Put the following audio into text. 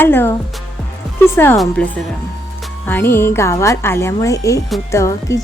आलं की संपलं सगळं. आणि गावात आल्यामुळे एक होतं की.